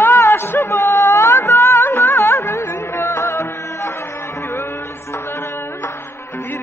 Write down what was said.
Başıma dağların qarı, gözlərəm.